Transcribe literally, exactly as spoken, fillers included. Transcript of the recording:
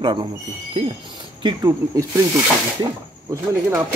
Problem होती है, ठीक है, किक टूट, स्प्रिंग टूटने की, ठीक है उसमें। लेकिन आपको।